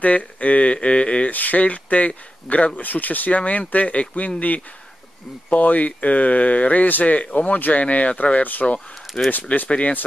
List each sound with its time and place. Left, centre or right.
0.0 s speech: left
1.3 s speech: left
5.5 s speech: left
9.1 s speech: left